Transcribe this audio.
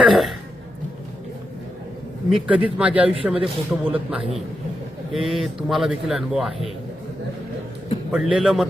मी कधीच माझ्या आयुष्यामध्ये खोटं बोलत नाही, हे तुम्हाला देखील अनुभव आहे. पडलेलं मत.